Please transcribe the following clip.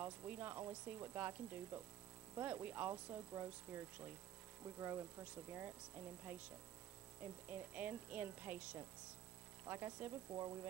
We not only see what God can do, but we also grow spiritually. We grow in perseverance and in patience. And in patience. Like I said before, we've